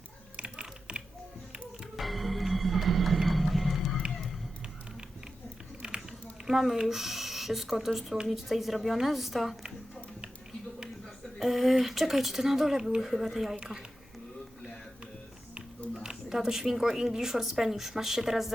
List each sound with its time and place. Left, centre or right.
0.3 s typing: centre
2.0 s music: centre
5.8 s a sound: centre
6.5 s speech: centre
11.3 s speech: centre
16.0 s speech: centre